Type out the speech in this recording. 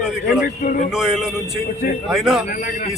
ఎన్నో ఏళ్ల నుంచి అయినా ఈ.